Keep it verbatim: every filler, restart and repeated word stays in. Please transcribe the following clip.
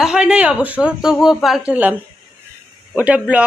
হয় নাই অবশ্য, তবুও পাল্টালাম। ওটা ব্লক।